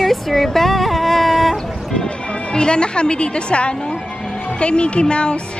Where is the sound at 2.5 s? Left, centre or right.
Left.